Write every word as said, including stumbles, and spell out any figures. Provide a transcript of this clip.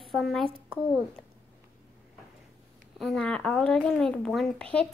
From my school. And I already made one picture.